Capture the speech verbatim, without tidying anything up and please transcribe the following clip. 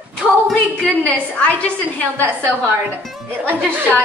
Holy goodness, I just inhaled that so hard. It like just shot.